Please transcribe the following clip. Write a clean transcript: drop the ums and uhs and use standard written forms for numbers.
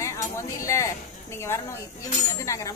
அவங்க வந்து இல்லை நீங்கள் வரணும், ஈவினிங் வந்து நாங்கள்.